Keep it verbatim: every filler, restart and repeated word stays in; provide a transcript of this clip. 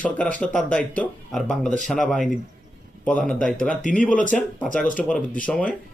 সরকার আসলে তার দায়িত্ব, আর বাংলাদেশ সেনাবাহিনী প্রধানের দায়িত্ব। কারণ তিনি বলেছেন পাঁচ আগস্ট পরবর্তী সময়ে।